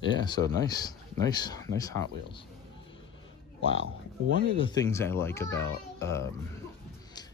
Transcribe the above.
Yeah, so nice, nice, nice Hot Wheels. Wow. One of the things I like about